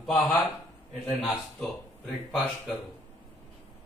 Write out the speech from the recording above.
અલ્પાહાર એટલે નાસ્તો, બ્રેકફાસ્ટ કરવો.